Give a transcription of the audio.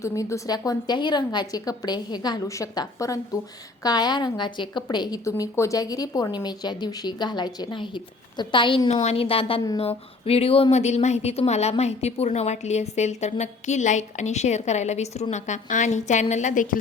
तुम्ही दुसऱ्या कोणत्याही रंगाचे कपडे हे घालू शकता, परंतु काळ्या रंगाचे कपडे ही तुम्ही कोजागिरी पौर्णिमेच्या दिवशी घालायचे नाहीत. तर ताईंनो आणि दादांनो, व्हिडिओमधील माहिती तुम्हाला माहितीपूर्ण वाटली असेल तर नक्की लाईक आणि शेअर करायला विसरू नका आणि चॅनलला देखील.